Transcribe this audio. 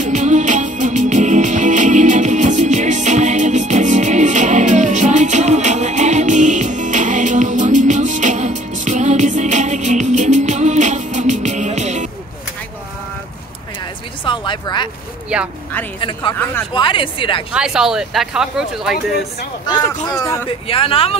No love from me. Hanging out the passenger side of his best friend's ride, trying to holler at me. I don't want no scrub. The scrub is a guy that can't get no love from me. Hi vlog. Hi guys, we just saw a live rat. Yeah. I didn't And a cockroach. Well, I didn't see it actually. I saw it. That cockroach was like this. There's a cockroach that big. Yeah, no, I'm